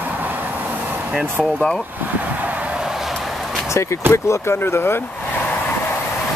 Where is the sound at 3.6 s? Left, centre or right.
Left.